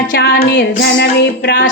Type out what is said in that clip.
निर्धन विप्रा.